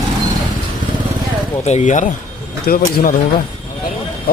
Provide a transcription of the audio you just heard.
बहुत हैगी यार, इतने तो भाई सुना दूंगा मैं।